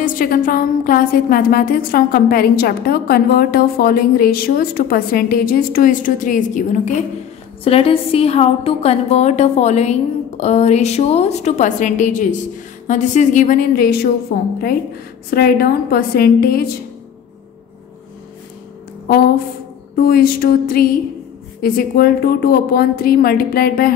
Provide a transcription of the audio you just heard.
Is taken from class 8 mathematics from comparing chapter. Convert the following ratios to percentages. 2:3 is given. Okay, so let us see how to convert the following ratios to percentages. Now this is given in ratio form, right? So write down percentage of 2:3 is equal to 2 upon 3 multiplied by